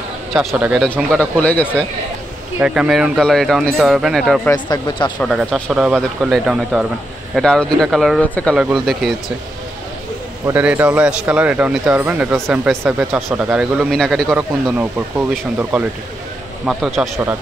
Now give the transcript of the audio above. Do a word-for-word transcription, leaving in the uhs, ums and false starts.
চারশো টাকা। এটা ঝুমকাটা খুলে গেছে। একটা মেরুন কালার, এটাও নিতে পারবেন। এটার প্রাইস থাকবে চারশো টাকা। চারশো টাকা বাজেট করলে এটাও নিতে পারবেন। এটা আরও দুটা কালার রয়েছে, কালারগুলো দেখিয়ে দিচ্ছে। ওটার এটা হলো অ্যাশ কালার, এটাও নিতে পারবেন। এটার সেম প্রাইস থাকবে চারশো টাকা। আর এগুলো মিনাকারি করা কুন্দনের উপর, খুবই সুন্দর কোয়ালিটি, মাত্র চারশো টাকা।